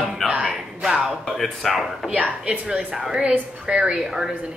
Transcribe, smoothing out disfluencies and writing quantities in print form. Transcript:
Nutmeg. Wow. It's sour. Yeah, it's really sour. Here is Prairie Artisan.